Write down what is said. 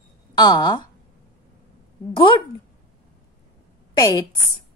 Are good pets.